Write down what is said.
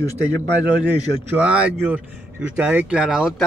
Si usted es mayor de 18 años, si usted ha declarado